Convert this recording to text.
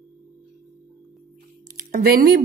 When we